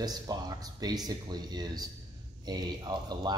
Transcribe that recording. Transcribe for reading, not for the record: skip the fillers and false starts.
This box basically is a